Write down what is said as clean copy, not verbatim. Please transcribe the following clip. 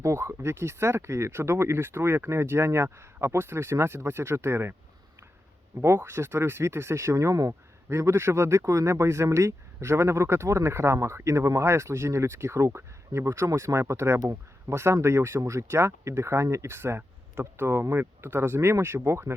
Бог в якійсь церкві, чудово ілюструє книга Діяння апостолів 17.24. Бог, що створив світ і все, що в ньому, він, будучи владикою неба і землі, живе не в рукотворних храмах і не вимагає служіння людських рук, ніби в чомусь має потребу, бо сам дає всьому життя і дихання, і все. Тобто ми тут розуміємо, що Бог не